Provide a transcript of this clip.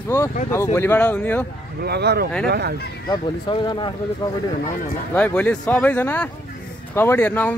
हो, अब भोलिबाट हुने हो होइन। ल भोलि सबैजना 8 बजे कबड्डी हेर्न आउनु होला। ल भोलि सबैजना कबड्डी हेर्न आउनु।